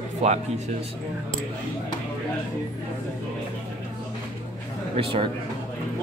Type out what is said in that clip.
Flat pieces. Restart.